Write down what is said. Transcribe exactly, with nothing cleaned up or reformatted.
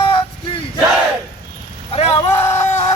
की जय. अरे आवाज.